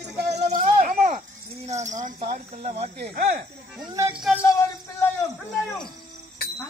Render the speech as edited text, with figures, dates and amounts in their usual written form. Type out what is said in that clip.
ஆமா. இனி நான் சாடி செல்ல மாட்டேன். உன்னைக்கல்ல ஒரு பிள்ளையும் பிள்ளையும்.